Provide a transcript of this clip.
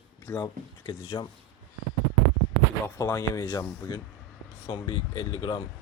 Pilav tüketeceğim. Pilav falan yemeyeceğim bugün. Son bir 50 gram.